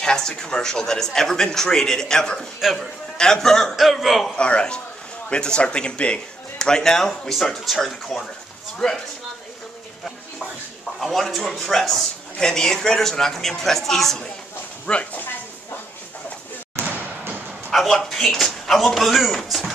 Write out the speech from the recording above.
Fantastic commercial that has ever been created, ever. Ever. Ever. Ever. All right. We have to start thinking big. Right now, we start to turn the corner. That's right. I wanted to impress. Okay, the 8th graders are not going to be impressed easily. Right. I want paint. I want balloons.